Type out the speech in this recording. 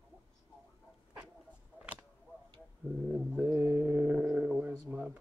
There, where's my